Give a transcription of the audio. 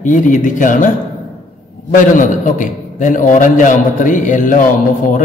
ഈ രീതിക്കാണ് വരുന്നത്. Okay, then orange ആകുമ്പോൾ 3, യെല്ലോ ആകുമ്പോൾ 4.